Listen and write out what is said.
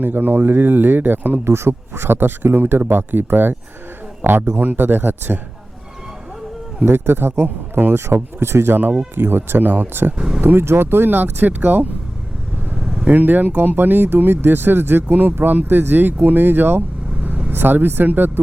কারণ already late, এখনও 227 kilometre বাকি, প্রায় 8 ঘন্টা দেখাচ্ছে। দেখতে থাকো, তোমাদের সব কিছুই জানাবো কি হচ্ছে না হচ্ছে। তুমি যতই নাক ছেটকাও, ইন্ডিয়ান কোম্পানি, তুমি দেশের যে কোনো প্রান্তে যেই কোণেই যাও, সার্ভিস সেন্টার।